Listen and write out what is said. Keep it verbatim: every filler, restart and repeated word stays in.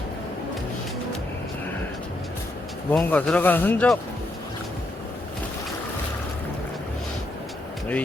뭔가 들어간 흔적.